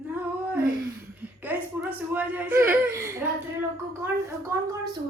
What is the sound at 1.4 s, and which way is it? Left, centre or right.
Speech, centre.